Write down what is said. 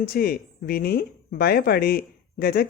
విని భయపడి గజ.